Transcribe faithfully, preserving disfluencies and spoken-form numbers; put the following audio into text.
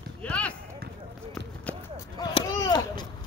Yes!